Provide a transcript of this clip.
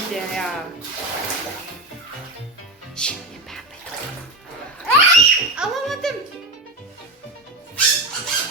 Ya. Şimdi pembe topu. Alamadım.